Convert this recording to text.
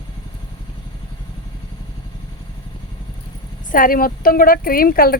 శారీ మొత్తం కూడా cream colour.